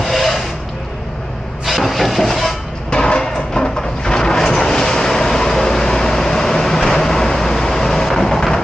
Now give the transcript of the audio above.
(no speech)